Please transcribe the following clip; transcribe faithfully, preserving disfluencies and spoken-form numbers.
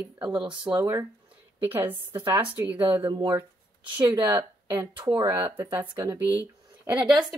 A little slower, because the faster you go, the more chewed up and tore up that that's gonna be. And it does